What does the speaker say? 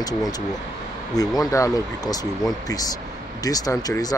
Want war. We want dialogue because we want peace. This time, Theresa.